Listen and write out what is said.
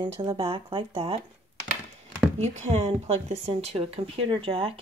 Into the back like that. You can plug this into a computer jack.